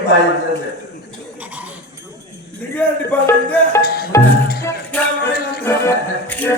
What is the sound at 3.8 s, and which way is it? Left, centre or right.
Music, left.